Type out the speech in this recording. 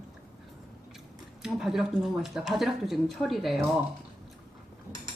바지락도 너무 맛있다. 바지락도 지금 철이래요.